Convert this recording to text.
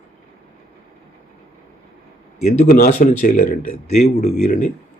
ఎందుకు నాశనం చేయలేరంటే దేవుడు వీరిని